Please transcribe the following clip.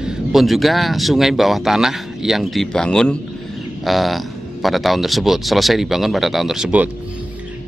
Pun juga sungai bawah tanah yang dibangun pada tahun tersebut, selesai dibangun pada tahun tersebut.